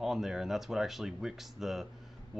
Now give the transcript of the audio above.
On there, and that's what actually wicks the